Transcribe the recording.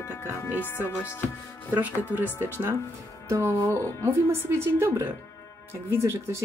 Taka miejscowość troszkę turystyczna, to mówimy sobie dzień dobry. Jak widzę, że ktoś